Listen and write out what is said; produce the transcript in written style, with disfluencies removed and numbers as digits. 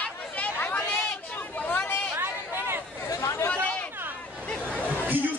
He used